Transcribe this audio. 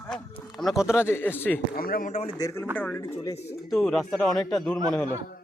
আমরা কতটা এসছি? আমরা মোটামুটি 1.5 কিলোমিটার অলরেডি চলে এসেছি। কিন্তু রাস্তাটা অনেকটা দূর মনে হলো।